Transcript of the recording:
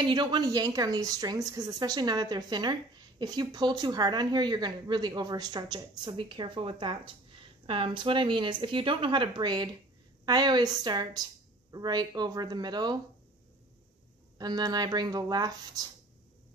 And you don't want to yank on these strings because especially now that they're thinner, if you pull too hard on here, you're going to really overstretch it. So be careful with that. So what I mean is if you don't know how to braid, I always start right over the middle and then I bring the left.